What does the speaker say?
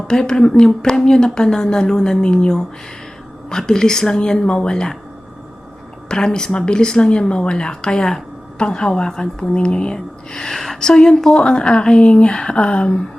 Yung premyo na pananalunan ninyo, mabilis lang yan mawala. Promise, mabilis lang yan mawala. Kaya, panghawakan po ninyo yan. So, yun po ang aking